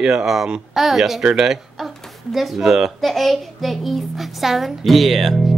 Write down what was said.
Yesterday? Oh, this one? The E7? Yeah.